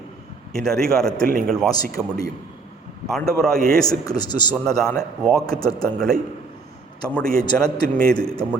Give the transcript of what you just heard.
இந்த அதிகாரத்தில் நீங்கள் வாசிக்க முடியும். ஆண்டவராகிய இயேசு கிறிஸ்து சொன்னதான வாக்குத்தத்தங்களை தம்முடைய ஜனத்தின் மீது, தம்முடைய